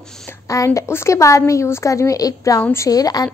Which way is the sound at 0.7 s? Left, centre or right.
Left.